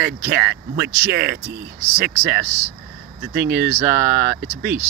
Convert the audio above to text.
Redcat Machete 6S. The thing is, it's a beast.